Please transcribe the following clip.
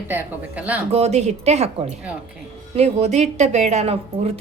ಹಾಕೋಬೇಕಲ್ಲ? ಗೋಧಿ ಹಿಟ್ಟೆ ಹಾಕ್ಕೊಳ್ಳಿ. ನೀವು ಗೋಧಿ ಹಿಟ್ಟು ಬೇಡ, ನಾವು ಪೂರ್ತಿ.